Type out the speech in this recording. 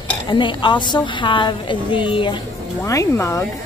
And they also have the wine mug.